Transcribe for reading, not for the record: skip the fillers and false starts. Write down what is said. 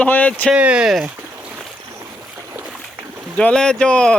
হয়েছে, জলে জল।